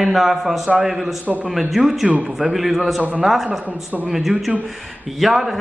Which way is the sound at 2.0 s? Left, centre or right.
Right.